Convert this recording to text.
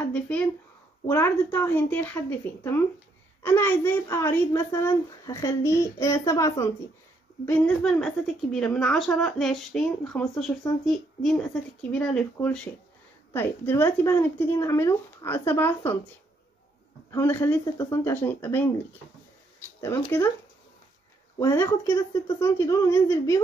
لحد فين والعرض بتاعه هينتهي لحد فين. تمام. أنا عايزاه يبقى عريض مثلا هخليه 7 سنتي. بالنسبة للمقاسات الكبيرة من 10 ل20 ل15 سنتي، دي المقاسات الكبيرة للكول شال. طيب دلوقتي بقى هنبتدي نعمله 7 سنتي، هو نخليه 6 سنتي عشان يبقى باين ليكي. تمام كده. وهناخد كده ال6 سنتي دول وننزل بيهم.